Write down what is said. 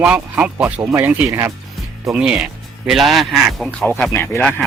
เขาผสมมาอย่างที่นะครับ ตรงนี้เวลาหากของเขาครับเนี่ยเวลาหาก